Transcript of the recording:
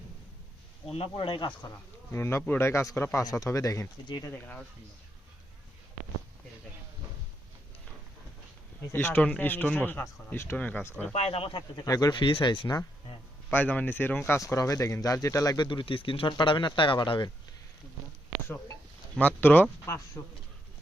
অন্য পুরোটাই কাজ করা। ওড়না পুরোটাই কাজ করা, 5 হাত হবে দেখেন। এই যে এটা দেখেন আরো সুন্দর, এটা দেখেন। নিচে কাজ স্টোন কাজ করা, স্টোনের কাজ করা। পায়জামা থাকতেছে কাজ করা। একবারে ফ্রি সাইজ না? হ্যাঁ। পায়জামার নিচে এরকম কাজ করা হবে দেখেন। যার যেটা লাগবে দ্রুত স্ক্রিনশট পাঠাবেন আর টাকা পাঠাবেন। 500। মাত্র 500।